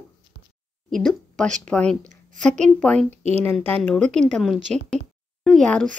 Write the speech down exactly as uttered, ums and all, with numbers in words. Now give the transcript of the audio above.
ಇದು first point. Second point ಏನಂತ ನೋಡೋಕ್ಕಿಂತ ಮುಂಚೆ ಯಾರು.